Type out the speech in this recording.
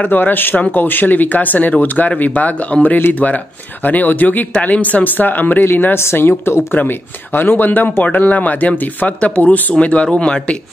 દ્વારા શ્રમ કૌશલ્ય વિકાસ અને રોજગાર વિભાગ અમરેલી દ્વારા અને ઔદ્યોગિક તાલીમ સંસ્થા અમરેલીના સંયુક્ત ઉપક્રમે અનુબંધમ પોર્ટલના માધ્યમથી ફક્ત પુરુષ ઉમેદવારો માટે.